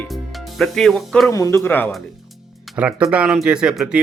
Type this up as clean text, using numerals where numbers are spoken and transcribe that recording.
ప్రతి ఒక్కరూ ముందుకు రావాలి. రక్తదానం చేసే ప్రతి